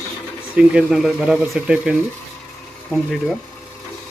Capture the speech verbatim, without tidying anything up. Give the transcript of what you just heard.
Sync అయితే దాంట్లో బరాబర్ సెట్ అయిపోయింది కంప్లీట్గా.